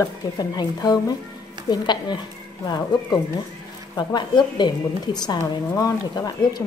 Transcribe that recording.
Đập cái phần hành thơm ấy bên cạnh này vào ướp cùng nhé. Và các bạn ướp để muốn thịt xào này nó ngon thì các bạn ướp cho.